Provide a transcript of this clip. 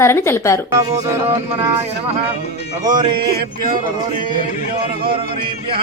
తెలిపారు. అఘోరేభ్యో రఘోరేభ్యో రఘోరఘోరేభ్యః.